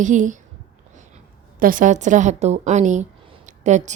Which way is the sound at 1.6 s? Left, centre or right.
Right.